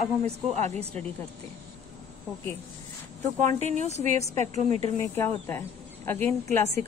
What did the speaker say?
अब हम इसको आगे स्टडी करते हैं। ओके, तो continuous wave spectrometer में क्या होता है? अगेन